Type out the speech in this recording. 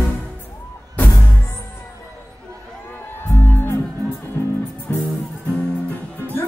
You